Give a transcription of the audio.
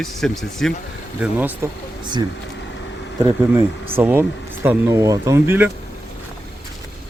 77 97. Тряпяний салон, стан нового автомобіля.